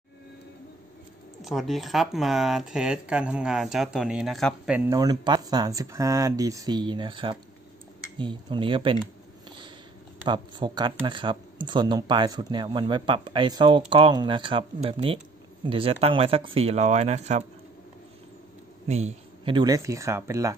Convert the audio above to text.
สวัสดีครับมา test การทำงานเจ้าตัวนี้นะครับ เป็น Olympus 35 DC นะครับ นี่ตรงนี้ก็เป็น ปรับโฟกัสนะครับ ส่วนตรงปลายสุดเนี่ยมันไว้ปรับ ISO กล้องนะครับ แบบนี้เดี๋ยวจะตั้งไว้สัก 400 นะครับ นี่ให้ดูเลขสีขาวเป็นหลัก